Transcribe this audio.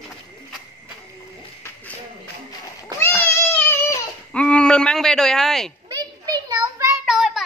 Mang về đội 2.